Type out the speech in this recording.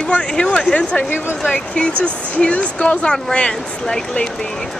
He went into, he was like, he just goes on rants like lately.